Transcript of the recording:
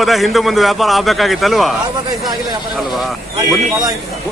ಹಿಂದೆ ಮುಂದೆ ವ್ಯಾಪಾರ ಆಗ್ಬೇಕಾಗಿತ್ತಲ್ವಾ? ಅಲ್ವಾ?